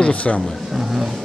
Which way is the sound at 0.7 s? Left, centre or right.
Centre.